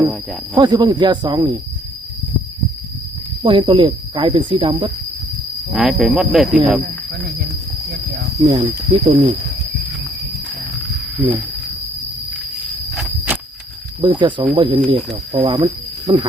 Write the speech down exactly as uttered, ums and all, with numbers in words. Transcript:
อาจารย์ครับ พอสิเบิ่งเทียสองนี่บ่เห็นตัวเลขกลายเป็นสีดำเบิด หายไปหมดเลยสิครับ เพิ่นให้เห็นเสียเดียว แม่นมีตัวนี้ แม่นเบิ่งเทียสองบ่เห็นเลขแล้วเพราะว่ามันมันห